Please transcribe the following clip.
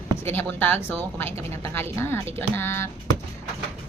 Sa ganiha buntag, so kumain kami ng tanghali na. Thank you, anak.